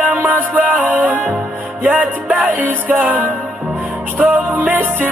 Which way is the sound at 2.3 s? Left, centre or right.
Right.